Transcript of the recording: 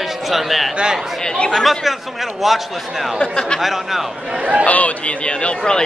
On that. Thanks. And I must be on some kind of watch list now. I don't know. Oh, geez, yeah, they'll probably.